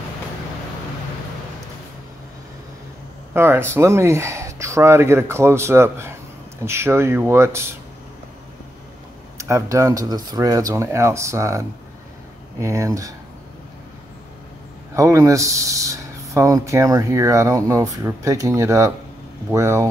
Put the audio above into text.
All right, so let me try to get a close-up and show you what I've done to the threads on the outside. And holding this phone camera here, I don't know if you're picking it up well.